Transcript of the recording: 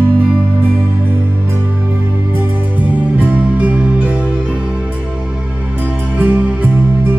(no speech)